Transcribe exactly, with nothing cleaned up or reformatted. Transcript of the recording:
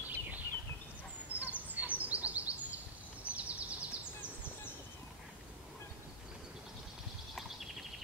(no speech)